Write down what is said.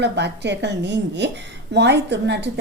பாக்டீரியாக்கள் நீங்கி வாய் துர்நாற்றத்தை.